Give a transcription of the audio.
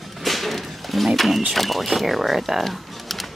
We might be in trouble here where the